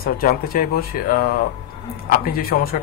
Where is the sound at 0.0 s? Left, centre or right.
Left.